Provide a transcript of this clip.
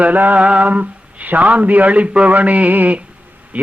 சலாம், சாந்தி அளிப்பவனே.